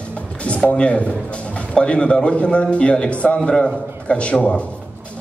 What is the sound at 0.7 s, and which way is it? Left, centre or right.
A man's voice, centre.